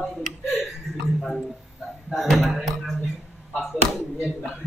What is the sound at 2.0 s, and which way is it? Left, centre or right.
Speech, centre.